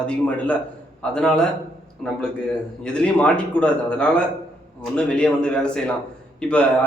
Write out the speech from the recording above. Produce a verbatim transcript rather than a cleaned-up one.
அதிகமாகிடல. அதனால் நம்மளுக்கு எதுலேயும் மாட்டிக்கூடாது. அதனால் ஒன்று வெளியே வந்து வேலை செய்யலாம். இப்போ.